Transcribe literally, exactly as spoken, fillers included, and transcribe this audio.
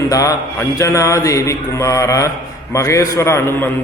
Anjanadevi Kumara Maheshwara Anumantha.